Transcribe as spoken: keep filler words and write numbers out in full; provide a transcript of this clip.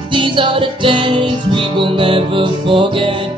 These are the days we will never forget.